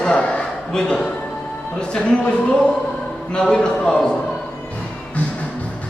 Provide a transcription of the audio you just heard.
Видох. Розтягнулись, вдох, на видох пауза.